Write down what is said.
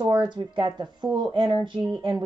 Swords, we've got the Fool energy, and